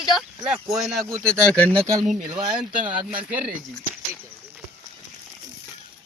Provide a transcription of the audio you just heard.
એટલે કોઈ ના ગોતે, તાર ઘરના કાલ હું મેલવા આવ્યો ને તને આજ માર ઘેર રહેજી.